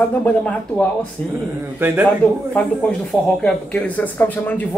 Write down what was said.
Fala de uma banda mais atual, assim. Fala do Conde do Forró, que vocês ficam chamando de vô.